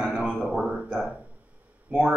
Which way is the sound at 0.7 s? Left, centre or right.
Centre.